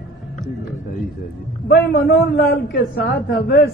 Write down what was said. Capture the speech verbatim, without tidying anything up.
सही सही। भाई मनोहर लाल के साथ अभय।